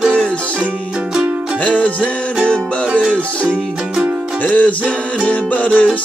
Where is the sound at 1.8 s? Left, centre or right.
Left.